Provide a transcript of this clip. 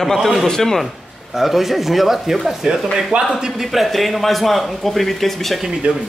Já bateu em você, mano? Ah, eu tô em jejum, já bateu, cacete. Eu tomei 4 tipos de pré-treino, mais um comprimido que esse bicho aqui me deu, menino.